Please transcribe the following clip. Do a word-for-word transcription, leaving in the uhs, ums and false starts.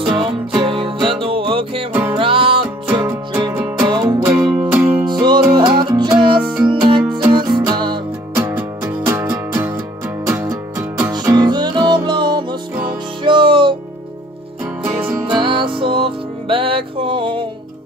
Someday, then the world came around and took a dream away. Taught her how to dress and act and smile. She's an Oklahoma smoke show. He's an asshole from back home.